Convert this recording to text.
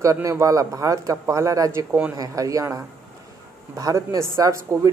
करने वाला भारत का पहला राज्य कौन है? हरियाणा। भारत में SARS-CoV।